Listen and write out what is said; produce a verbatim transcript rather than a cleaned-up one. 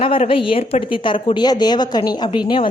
பணவரவை ஏற்படுத்தி தரக்கூடிய தேவக்கனி அப்படின்னே.